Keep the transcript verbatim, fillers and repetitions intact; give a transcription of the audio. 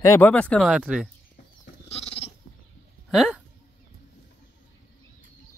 হ্যাঁ, ভয় পাস কেন আয়াত রে? হ্যাঁ।